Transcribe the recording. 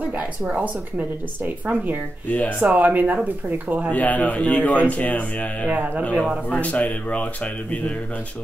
Guys who are also committed to state from here. Yeah. So, I mean, that'll be pretty cool having a few familiar faces. Igor And Cam, yeah. Yeah, that'll be a lot of fun. We're excited. We're all excited to be there eventually.